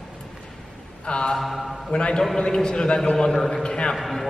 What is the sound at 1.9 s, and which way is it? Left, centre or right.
Mantra, left.